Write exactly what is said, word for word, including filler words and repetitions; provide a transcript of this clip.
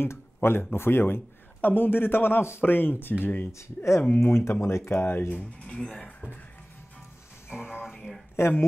Olha, não fui eu, hein? A mão dele tava na frente, gente. É muita molecagem. Do that. Going on here? É.